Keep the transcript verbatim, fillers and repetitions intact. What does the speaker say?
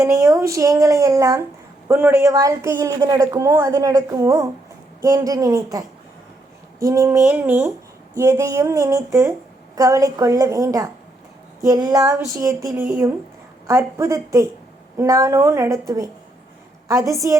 எத்தனையோ விஷயங்களை எல்லாம் உன்னுடைய வாழ்க்கையில் இது நடக்குமோ அது நடக்குமோ என்று நினைத்தாய். இனிமேல் நீ எதையும் நினைத்து கவலை கொள்ள வேண்டாம். எல்லா விஷயத்திலேயும் அற்புதத்தை நானோ நடத்துவேன். அதிசய.